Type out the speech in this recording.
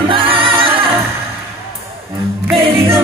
Baby,